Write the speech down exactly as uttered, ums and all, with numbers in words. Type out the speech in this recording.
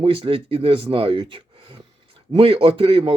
Мислять і не знають. Ми отримали.